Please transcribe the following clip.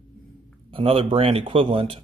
Another brand equivalent